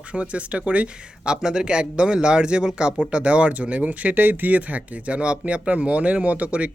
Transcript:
সবসময় চেষ্টা করি আপনাদেরকে একদমই লার্জেবল কাপড়টা দেওয়ার জন্য, এবং সেটাই দিয়ে থাকি যেন আপনি আপনার মনের মতো করে।